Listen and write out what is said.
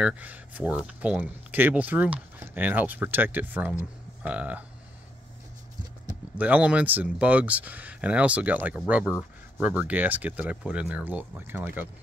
For pulling cable through, and helps protect it from the elements and bugs. And I also got like a rubber gasket that I put in there, like kind of like a